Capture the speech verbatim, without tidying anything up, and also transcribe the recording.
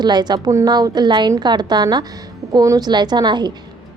उचलायचा, पुन्हा लाईन काढताना कोन उचलायचा नाही.